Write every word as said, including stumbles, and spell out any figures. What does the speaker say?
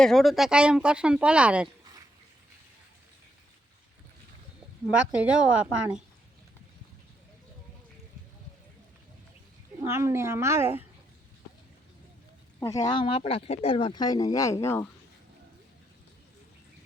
થોડું તો કાયમ કરશે ને પલાળે જ. બાકી જો આ પાણી આમને આમ આવે, પછી આમ આપણા ખેતરમાં થઈને જાય. જો.